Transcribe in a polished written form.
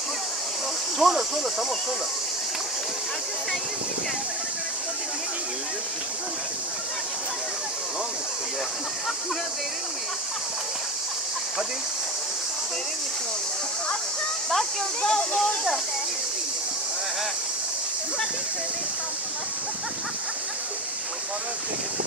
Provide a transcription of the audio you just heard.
Sonra sonra tamam sonra. Ne oldu? Hadi. Bak Gözde abla orada.